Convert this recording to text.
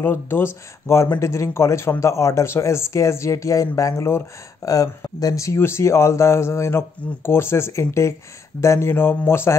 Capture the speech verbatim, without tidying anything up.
Those government engineering college from the order. So S K S J T I in Bangalore, uh, then you see all the you know courses intake, then you know Mosa.